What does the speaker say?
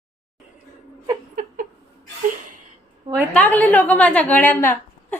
वैतागले लोक माझ्या गळ्यांना.